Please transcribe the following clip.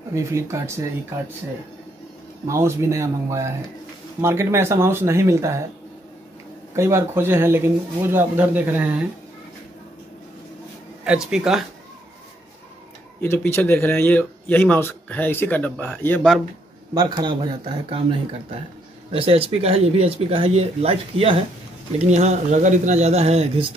अभी फ्लिपकार्ट से, e cart से माउस भी नया मंगवाया है। मार्केट में ऐसा माउस नहीं मिलता है, कई बार खोजे हैं, लेकिन वो जो आप उधर देख रहे हैं HP का, ये जो पीछे देख रहे हैं ये यही माउस है, इसी का डब्बा है। ये बार बार ख़राब हो जाता है, काम नहीं करता है। वैसे HP का है, ये भी HP का है, ये लाइफ किया है, लेकिन यहाँ रगड़ इतना ज़्यादा है, घिसता।